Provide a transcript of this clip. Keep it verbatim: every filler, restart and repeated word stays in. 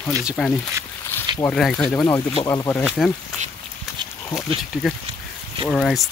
अहिले चाहिँ पानी परिरहेको छ, अहिले पनि। अहिले त बबाल परिरहेको थिएन, अहिले ठिक ठिकै परिरहेको छ।